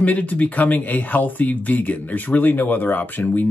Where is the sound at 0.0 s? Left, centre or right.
Left.